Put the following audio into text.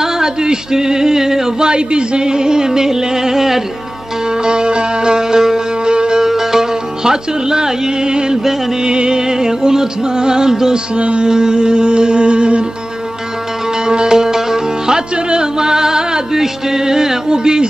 Düştü vay bizim eller. Hatırlayın beni, unutmam dostlar. Hatırıma düştü o bizim.